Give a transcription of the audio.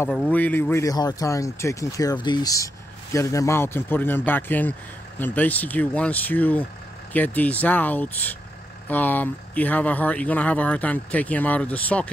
Have a really, really hard time taking care of these, getting them out and putting them back in. And basically, once you get these out, you're gonna have a hard time taking them out of the socket.